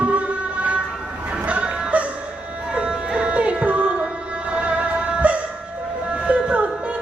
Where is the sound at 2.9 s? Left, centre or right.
Right.